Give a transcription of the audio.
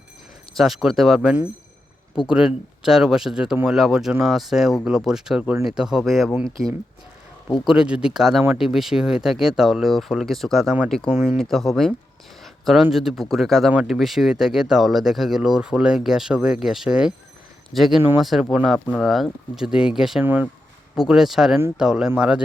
চাষ করতে পারবেন। পুকুরের চারপাশে যত ময়লা আবর্জনা আছে ওগুলো পরিষ্কার করে নিতে হবে এবং কি পুকুরে যদি কাদামাটি বেশি হয়ে থাকে তাহলে ওর ফলে কিছু কাদামাটি কমিয়ে নিতে হবে। কারণ যদি পুকুরে কাদামাটি বেশি হয়ে থাকে তাহলে দেখা গেল ওর ফলে গ্যাস হবে, গ্যাস হয়ে যে কোনো মাছের পোনা আপনারা যদি এই গ্যাসের পুকুরে ছাড়েন তাহলে মারা।